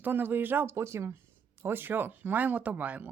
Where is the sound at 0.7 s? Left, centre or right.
Right.